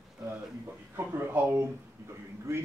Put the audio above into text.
You've got your cooker at home, you've got your ingredients.